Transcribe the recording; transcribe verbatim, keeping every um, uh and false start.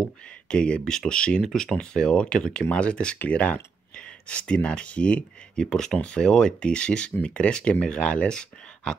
Και η εμπιστοσύνη του στον Θεό και δοκιμάζεται σκληρά. Στην αρχή, οι προς τον Θεό αιτήσεις, μικρές και μεγάλες,